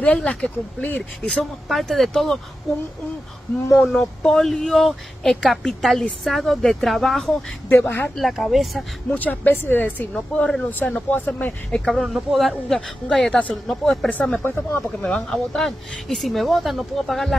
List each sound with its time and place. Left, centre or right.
0.0 s speech: centre
1.3 s speech: centre
3.7 s speech: centre
7.7 s speech: left
8.2 s speech: centre
9.1 s speech: left
10.1 s speech: centre
10.7 s speech: left
11.9 s speech: centre
14.4 s speech: left
15.0 s speech: centre